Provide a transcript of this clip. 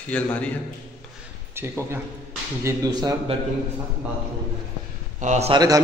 ये अलमारी है, ठीक हो गया। ये दूसरा बेडरूम के साथ बाथरूम है। सारे घर।